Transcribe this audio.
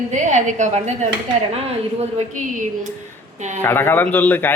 வந்து அதுக்கு வந்தது வந்துட்டாருன்னா 20 ரூபாய்க்கு. கடகடன்னு சொல்லு.